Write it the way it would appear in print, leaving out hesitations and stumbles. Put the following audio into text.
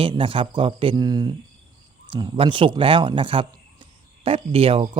นะครับก็เป็น วันศุกร์แล้วนะครับ แป๊บเดียวก็